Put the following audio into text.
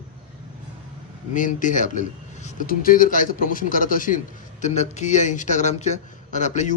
Main ते आहे आपल्याला. तर तुमचे जर कायचं प्रमोशन करायचं असेल तर नक्की या इंस्टाग्रामच्या आणि आपल्या.